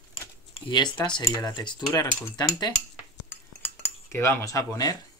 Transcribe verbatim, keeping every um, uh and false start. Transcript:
Y esta sería la textura resultante que vamos a poner.